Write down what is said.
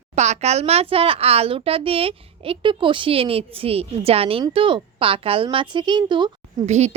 পাকাল মাছ আর আলুটা দিয়ে একটু কষিয়ে নিচ্ছি। জানেন তো, পাকাল মাছে কিন্তু।